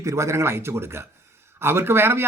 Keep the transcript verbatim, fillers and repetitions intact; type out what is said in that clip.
തിരുവചനങ്ങൾ അയച്ചു കൊടുക്കുക. അവർക്ക് വേറെ.